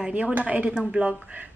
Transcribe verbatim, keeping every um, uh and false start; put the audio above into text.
Hindi ako naka-edit ng vlog.